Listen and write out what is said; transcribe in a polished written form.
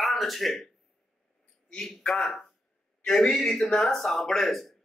કાન છે, ઈ કાન કેવી રીતના સાંભળે છે?